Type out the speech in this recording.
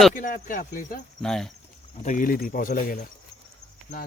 केला काय आपल्या इथं? नाही, आता गेली ती, पावसाला गेला.